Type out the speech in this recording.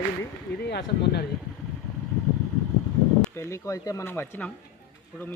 ఇది అసలు మొన్నది. పెళ్ళికి అయితే మనం వచ్చినాం. ఇప్పుడు.